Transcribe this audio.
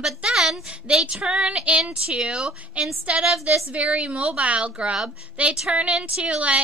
But then they turn into, instead of this very mobile grub, they turn into